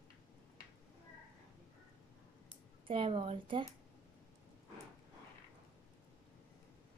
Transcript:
Tre volte.